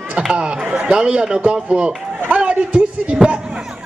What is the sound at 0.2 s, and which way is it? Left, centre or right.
A man's voice, centre.